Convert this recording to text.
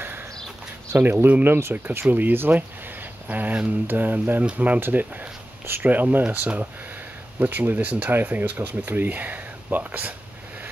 It's only aluminum, so it cuts really easily, and then mounted it straight on there. So literally this entire thing has cost me $3.